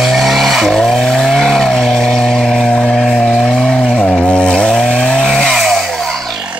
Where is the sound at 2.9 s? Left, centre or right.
Centre.